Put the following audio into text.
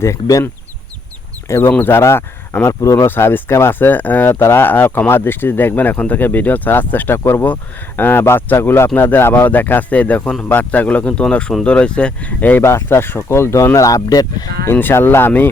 দেখবেন এবং যারা আমার পুরনো সাবস্ক্রাইব আছে তারা ক্ষমা দৃষ্টিতে দেখবেন। এখন থেকে ভিডিও ছাড়ার চেষ্টা করব। বাচ্চাগুলো আপনাদের আবারও দেখাচ্ছে, দেখুন বাচ্চাগুলো কিন্তু অনেক সুন্দর হয়েছে। এই বাচ্চার সকল ধরনের আপডেট ইনশাল্লাহ আমি।